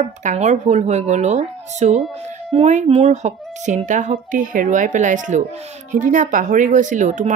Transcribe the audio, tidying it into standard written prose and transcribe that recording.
ডাঙৰ ভুল হৈ গ'ল অ' চু। মই মোৰ চিন্তা শক্তি হেৰুৱাই পেলাইছিলোঁ। সিদিনা পাহৰি গৈছিলোঁ তোমাৰ।